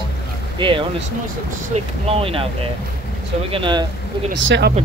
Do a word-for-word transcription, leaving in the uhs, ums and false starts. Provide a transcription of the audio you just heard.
Yeah, on this nice little slick line out there. So we're gonna we're gonna set up a